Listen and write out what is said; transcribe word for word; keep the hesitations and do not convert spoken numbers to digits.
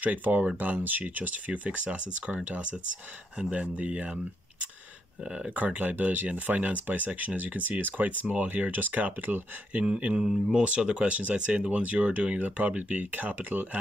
Straightforward balance sheet, just a few fixed assets, current assets, and then the um, uh, current liability. And the finance by section, as you can see, is quite small here, just capital. In in most other questions, I'd say in the ones you're doing, there'll probably be capital.